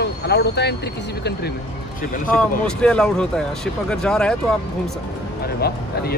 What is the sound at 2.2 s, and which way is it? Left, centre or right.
Speech, centre.